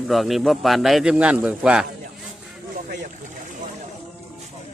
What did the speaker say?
ดอกนี้บ่ปานใดทีมงานเบิกฟ้า